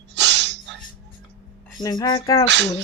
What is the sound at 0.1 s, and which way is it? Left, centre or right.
Snort, right.